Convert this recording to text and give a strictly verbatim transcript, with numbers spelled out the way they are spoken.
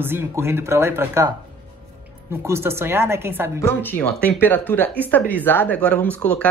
Correndo pra lá e pra cá. Não custa sonhar, né? Quem sabe um dia. Prontinho, ó, temperatura estabilizada. Agora vamos colocar